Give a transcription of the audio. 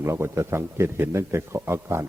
เราก็จะสังเกตเห็นตั้งแต่อาการ